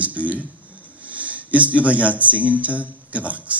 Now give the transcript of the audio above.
Bühl ist über Jahrzehnte gewachsen.